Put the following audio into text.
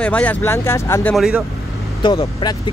De vallas blancas han demolido todo, prácticamente.